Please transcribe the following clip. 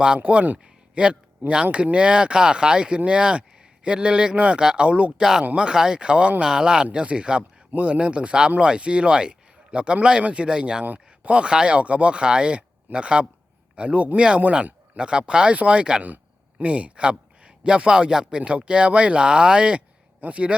บางคนเฮ็ดหยังขึ้นแหน่ ค้าขายขึ้นแหน่ เฮ็ดเล็กๆน้อยๆก็เอาลูกจ้างมาขายของหน้าร้านจั่งซี้ครับ มื้อหนึ่งตั้ง 300 400 แล้วกำไรมันสิได้หยัง พอขายเอาก็บ่ขายนะครับ ลูกเมียหมู่นั่นนะครับ ขายซอยกัน นี่ครับ อย่าฟ้าวอยากเป็นเถ้าแก่ไวหลาย จั่งซี้เด้อ